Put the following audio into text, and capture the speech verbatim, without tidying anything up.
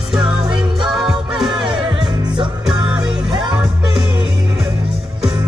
Going nowhere. Somebody help me.